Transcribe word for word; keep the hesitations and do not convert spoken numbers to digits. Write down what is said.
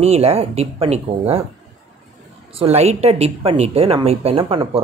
தண்ணியில் டிப் பண்ணிக்கோங்க. ஸோ லைட்டாக டிப் பண்ணிவிட்டு நம்ம இப்போ என்ன பண்ண போகிறோம்?